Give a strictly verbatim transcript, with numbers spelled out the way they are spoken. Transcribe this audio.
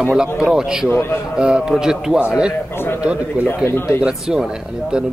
L'approccio eh, progettuale appunto, di quello che è l'integrazione all'interno.